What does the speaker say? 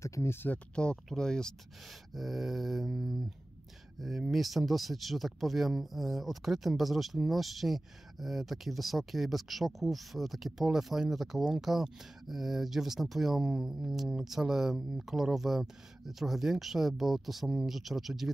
Takie miejsce jak to, które jest miejscem dosyć, że tak powiem, odkrytym, bez roślinności, takiej wysokiej, bez krzoków, takie pole fajne, taka łąka, gdzie występują cele kolorowe trochę większe, bo to są rzeczy raczej